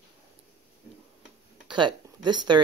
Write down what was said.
Cut this third